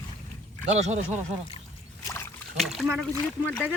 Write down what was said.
দাঁড়া, সরো সরো সরো। তোমার কাছে তোমার দেখে।